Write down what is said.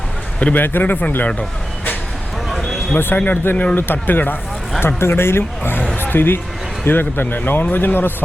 ഒരു ബേക്കറിയുടെ ഫ്രണ്ടിലാണ് കേട്ടോ. ബസ് സ്റ്റാൻഡിന്റെ അടുത്ത് തന്നെയുള്ള തട്ടുകട. തട്ടുകടയിലും സ്ഥിതി ഇതൊക്കെ തന്നെ. നോൺ വെജ് എന്ന് പറയുന്ന.